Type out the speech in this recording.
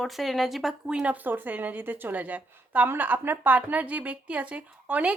সোর্সের এনার্জি বা queen of সোর্সের এনার্জিতে চলে যায়। তো আপনার পার্টনার যে ব্যক্তি আছে অনেক।